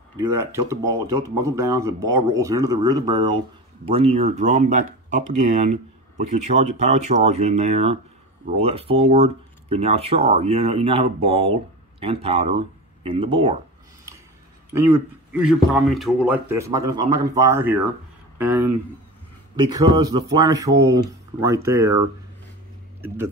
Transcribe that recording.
Do that, tilt the ball, tilt the muzzle down so the ball rolls into the rear of the barrel, bring your drum back up again, put your powder charge in there, roll that forward. You're now charged. You now have a ball and powder in the bore. Then you would use your priming tool like this. I'm not gonna fire here. And because the flash hole right there, the